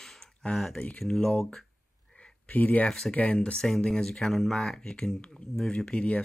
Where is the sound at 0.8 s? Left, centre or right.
Left.